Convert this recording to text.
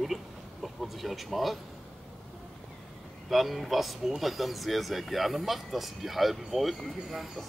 Macht man sich halt schmal. Dann, was Montag dann sehr, sehr gerne macht, das sind die halben Wolken. Das